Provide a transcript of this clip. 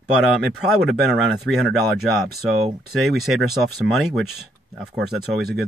But it probably would have been around a $300 job. So today we saved ourselves some money, which, of course, that's always a good